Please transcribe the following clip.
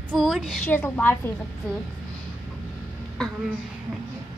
Food, she has a lot of favorite foods.